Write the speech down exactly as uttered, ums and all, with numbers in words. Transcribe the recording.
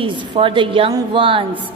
For the young ones.